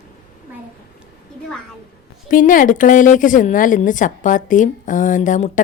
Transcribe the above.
പിന്നെ അടുക്കളയിലേക്ക് ചെന്നാൽ ഇന്ന് ചപ്പാത്തിയും മുട്ട.